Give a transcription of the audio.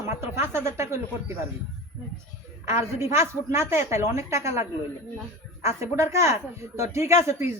মাত্র 5,000 টাকা হইলে করতে পারবি। আর যদি পাসপোর্ট না থাকে তাহলে অনেক টাকা লাগলো হইলে। আছে ভোটার কার্ড? তো ঠিক আছে, তুই।